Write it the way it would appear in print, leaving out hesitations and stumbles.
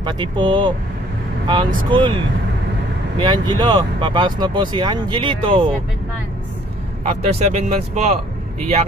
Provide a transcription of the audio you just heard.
Pati po ang school ni Angelo. Papasok na po si Angelito. 7 months. After 7 months po, iyak.